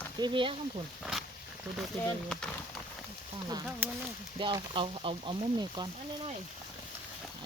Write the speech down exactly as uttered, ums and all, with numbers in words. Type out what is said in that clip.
พี่พี่ข้างผุน ไปดูไปดู ข้างหลัง เดี๋ยวเอาเอาเอาเอามุมนี้ก่อน อันนี้หน่อย